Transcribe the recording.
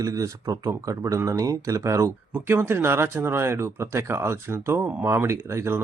తెలుగుదేశం ప్రభుత్వం కట్టుబడి ఉందని తెలిపారు. ముఖ్యమంత్రి నారా చంద్రబాబు నాయుడు ప్రత్యేక ఆలోచనలతో మామిడి రైతులను